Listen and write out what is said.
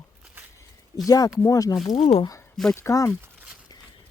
Як можна було батькам?